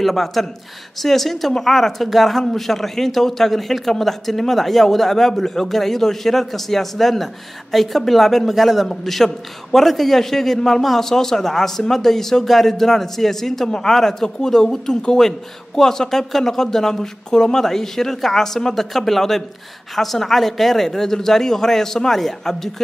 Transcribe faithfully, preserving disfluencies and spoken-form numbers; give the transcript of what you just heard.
Labaatan. Siyaasiyiinta mucaaradka, gaar ahaan musharaxiinta u taagan xilka madaxtinimada, ayaa wada abaabul xoogan, iyadoo shirarka siyaasadeedna ay ka bilaabeen magaalada Muqdisho. Wararka ayaa sheegay in maalmaha soo socda caasimada ay soo gaari doonaan siyaasiyiinta mucaaradka kuwada ugu tunka weyn, kuwaasoo qayb ka noqon doona kulamada iyo shirarka caasimada ka bilowday. Xasan Cali Kheyre, ra-iisul wasaarihii hore ee Soomaaliya, Cabdi.